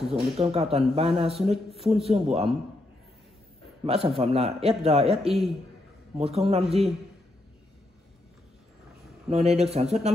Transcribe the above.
Sử dụng nồi cơm cao tần Panasonic phun sương bổ ấm. Mã sản phẩm là SRSI 105G. Nồi này được sản xuất năm